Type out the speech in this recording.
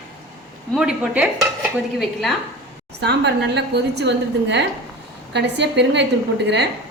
மூடி போட்டு கொதிக்க வைக்கலாம். சாம்பார் நல்லா கொதித்து வந்துடுதுங்க. கடைசியாக பெருங்காயத்தூள் போட்டுக்கிறேன்.